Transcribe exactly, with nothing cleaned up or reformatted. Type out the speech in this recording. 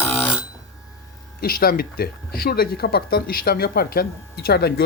İşlem bitti. Şuradaki kapaktan işlem yaparken içeriden